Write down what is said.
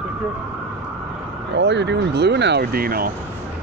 Oh, you're doing blue now, Dino.